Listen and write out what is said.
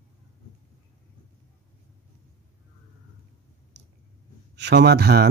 সমাধান।